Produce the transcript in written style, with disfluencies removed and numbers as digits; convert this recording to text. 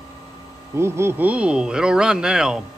Ooh, hoo, hoo, it'll run now.